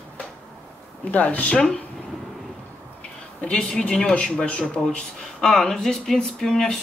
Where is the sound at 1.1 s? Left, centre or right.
Left.